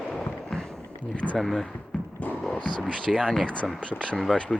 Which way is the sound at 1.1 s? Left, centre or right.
Left.